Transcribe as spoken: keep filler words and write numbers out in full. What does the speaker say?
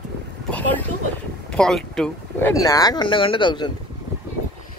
ପଲଟୁ। ପଲଟୁ ଏ ନା ଖଣ୍ଡେ ଖଣ୍ଡେ ଦଉଛନ୍ତି।